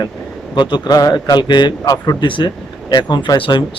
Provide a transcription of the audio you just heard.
গত কালকে আপলোড দিছে, এখন প্রায় 6।